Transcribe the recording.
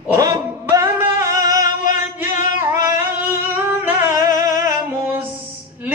Rabbana waj'alna.